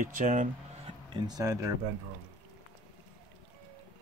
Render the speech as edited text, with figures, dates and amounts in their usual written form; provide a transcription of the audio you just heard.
Kitchen inside their bedroom.